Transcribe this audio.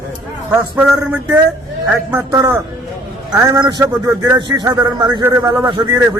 কক্সবাজারের মধ্যে একমাত্র আঁই মানুষ প্রতিবাদ গরি আইস্যি, সাধারণ মানুষরে ভালোবাসা দিয়েরে।